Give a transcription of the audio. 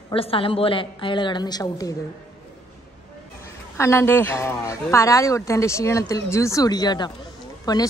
ഉള്ള സ്ഥലം പോലെ അയാൾ കിടന്ന് ഷൗട്ട് ചെയ്തത്. അണ്ണന്റെ പരാതി കൊടുത്തതിന്റെ ക്ഷീണത്തിൽ ജ്യൂസ് കുടിക്കാട്ടോ. പൊന്നെ.